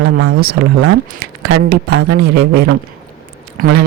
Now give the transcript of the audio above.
சொல்லலாம். கண்டிப்பாக நிறைவேறும்.